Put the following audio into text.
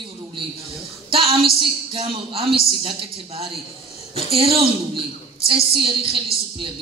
და ამისი გაკეთება არის ეროვნული წესიერი ხელისუფლების.